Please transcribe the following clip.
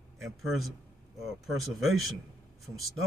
And preservation from stone.